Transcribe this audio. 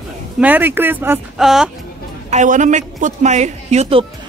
Merry Christmas. I wanna put my YouTube.